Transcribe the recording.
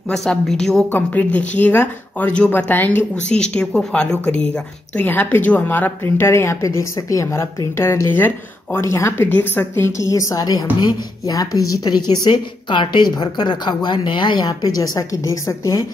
बस आप वीडियो को कंप्लीट देखिएगा और जो बताएंगे उसी स्टेप को फॉलो करिएगा। तो यहाँ पे जो हमारा प्रिंटर है, यहाँ पे देख सकते हैं हमारा प्रिंटर है लेजर, और यहाँ पे देख सकते हैं कि ये सारे हमने यहाँ पे इजी तरीके से कार्टेज भरकर रखा हुआ है नया, यहाँ पे जैसा कि देख सकते हैं।